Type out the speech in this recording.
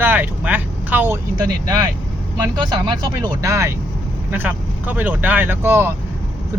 ได้ถูกไหมเข้าอินเทอร์เน็ตได้ มันก็สามารถเข้าไปโหลดได้ นะครับ เข้าไปโหลดได้แล้วก็